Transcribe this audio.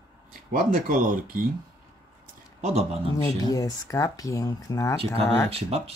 Ładne kolorki. Podoba nam się. Niebieska, piękna, tak. Ciekawe, jak się babci.